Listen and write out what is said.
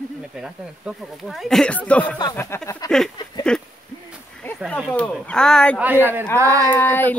Me pegaste en el estómago, vos. Estómago. Estómago. Ay, qué, la verdad, ay,